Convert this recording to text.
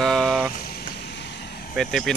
PT.